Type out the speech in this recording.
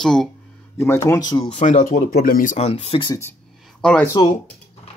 So you might want to find out what the problem is and fix it. All right, so.